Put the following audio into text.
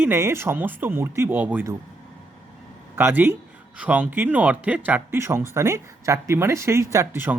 ন্যায়ে সমস্ত মূর্তি অবৈধ। কাজেই সংকীর্ণ অর্থে চারটি সংস্থানে, চারটি মানে সেই চারটি।